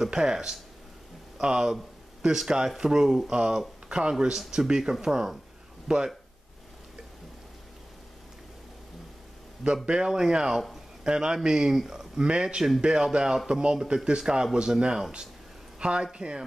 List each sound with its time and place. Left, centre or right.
0.0 s speech: centre
9.8 s speech: centre